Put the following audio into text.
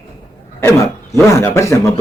အဲ့မှာယောဟန်ကဗတ္တိဇံမ